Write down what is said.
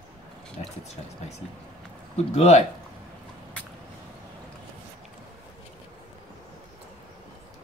That's it, spicy. Good, good.